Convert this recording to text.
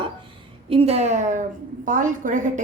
இந்த பால் கொழுக்கட்டை.